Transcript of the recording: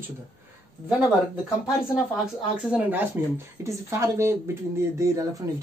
Whenever the comparison of oxygen and osmium, it is far away between their electronegativity.